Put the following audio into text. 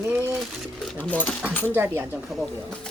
한번 손잡이 안전 커버고요.